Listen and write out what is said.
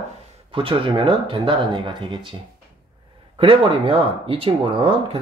붙여주면은 된다는 얘기가 되겠지. 그래버리면 이 친구는.